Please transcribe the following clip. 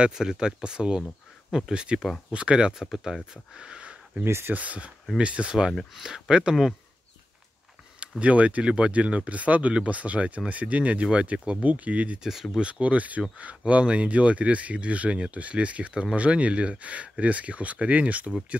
Летать по салону. Ну, то есть, типа, ускоряться пытается вместе с вами. Поэтому делаете либо отдельную присаду, либо сажаете на сиденье, одеваете клобук и едете с любой скоростью. Главное не делать резких движений, то есть резких торможений или резких ускорений, чтобы птица